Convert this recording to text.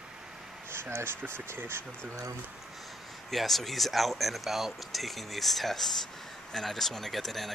Shystrification of the room. Yeah, so he's out and about taking these tests, and I just want to get that in.